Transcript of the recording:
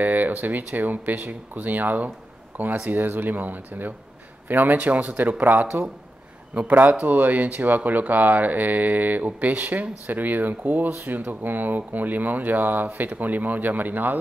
O ceviche é um peixe cozinhado com acidez do limão, entendeu? Finalmente vamos ter o prato. No prato a gente vai colocar o peixe servido em cubos junto com o limão já feito com limão já marinado.